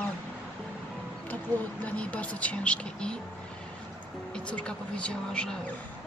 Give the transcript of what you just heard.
To było dla niej bardzo ciężkie i córka powiedziała, że